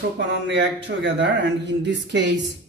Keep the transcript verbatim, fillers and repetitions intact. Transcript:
Propanone react together, and in this case.